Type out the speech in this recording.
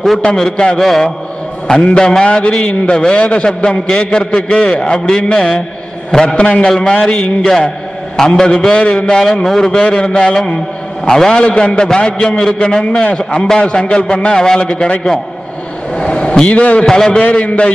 கூட்டம் இருக்காதோ அந்த மாதிரி இந்த வேத சப்தம் கேட்கறதுக்கு அப்படின்னு ரத்னங்கள் மாதிரி இங்க 50 பேர் இருந்தாலும் 100 பேர் இருந்தாலும் அவளுக்கு அந்த பாக்கியம் இருக்கணும்னு அம்பா சங்கல்பம்னா அவளுக்கு கிடைக்கும். இது பல பேர் இந்த